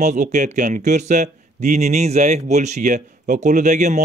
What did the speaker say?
O'qiyotganini ko'rsa, dinining zaif bo'lishiga va qo'lidagi.